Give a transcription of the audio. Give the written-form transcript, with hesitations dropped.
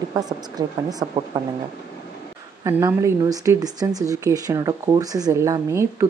கண்டிப்பாக சப்ஸ்கிரைப் பண்ணி சப்போர்ட் பண்ணுங்கள். அண்ணாமலை யூனிவர்சிட்டி டிஸ்டன்ஸ் எஜுகேஷனோட கோர்சஸ் எல்லாமே.